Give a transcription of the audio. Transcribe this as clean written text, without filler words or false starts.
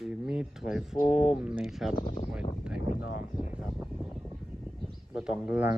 มีถ้วยโฟมนะครับไว้ให้พี่น้องนะครับ บ่ต้องล้าง